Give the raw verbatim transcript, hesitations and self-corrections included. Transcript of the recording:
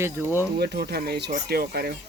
જુઓ. તું ઠોઠા નહીં છોટ્યો કર્યો.